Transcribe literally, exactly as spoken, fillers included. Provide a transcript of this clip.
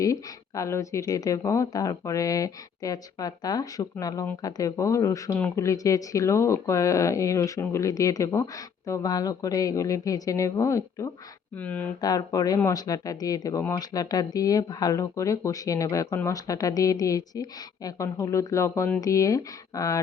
কালো জিরে দেব, তারপরে তেজপাতা, শুকনা লঙ্কা দেব, রসুনগুলি যে ছিল এই রসুনগুলি দিয়ে দেব। তো ভালো করে এগুলি ভেজে নেব একটু, তারপরে মশলাটা দিয়ে দেব। মশলাটা দিয়ে ভালো করে কষিয়ে নেব। এখন মশলাটা দিয়ে দিয়েছি। এখন হলুদ লবণ দিয়ে আর।